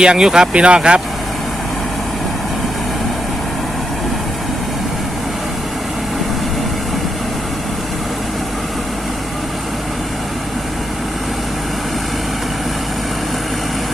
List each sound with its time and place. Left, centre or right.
0.0 s speech: centre